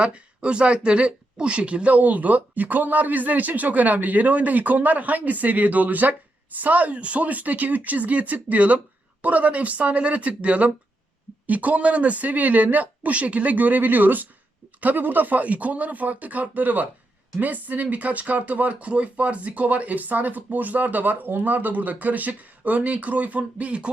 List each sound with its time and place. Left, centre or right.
0.0 s speech: right